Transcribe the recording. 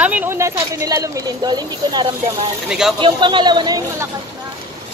Amin una sabi nila lumilindol, hindi ko naramdaman. Yung pangalawa na yung malakas na.